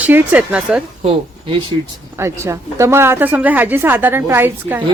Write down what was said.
Sheets आहेत ना sir? हो, हे शीट्स. अच्छा, तर मग आता समजा ह्याची साधारण प्राइस काय?